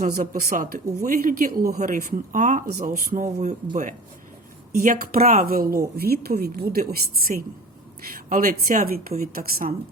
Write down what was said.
Записати у вигляді логарифм А за основою Б. Як правило, відповідь буде ось цим. Але ця відповідь так само.